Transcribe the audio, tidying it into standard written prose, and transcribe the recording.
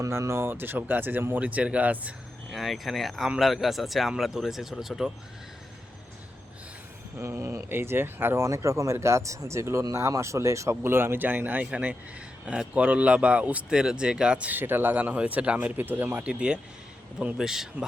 অন্যান্য যেসব গাছ, যে মরিচের গাছ, এখানে আমড়ার গাছ আছে, আমড়া ধরেছে ছোট ছোট। এই যে আরও অনেক রকমের গাছ, যেগুলোর নাম আসলে সবগুলোর আমি জানি না। এখানে করল্লা বা উস্তের যে গাছ সেটা লাগানো হয়েছে ড্রামের ভিতরে মাটি দিয়ে, এবং বেশ।